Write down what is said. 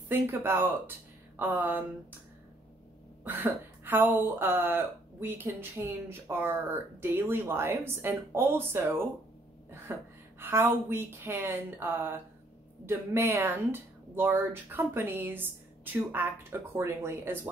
Think about how we can change our daily lives, and also how we can demand large companies to act accordingly as well.